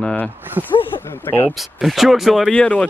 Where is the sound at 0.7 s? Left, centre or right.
Left.